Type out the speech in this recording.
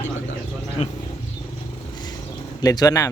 เล่นสวนน้ำ